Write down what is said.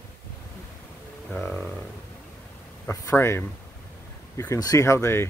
a frame. You can see how they